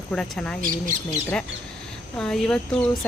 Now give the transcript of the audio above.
ಕೂಡ ಚೆನ್ನಾಗಿದ್ದೀನಿ ಸ್ನೇಹಿತರೆ. ಇವತ್ತು.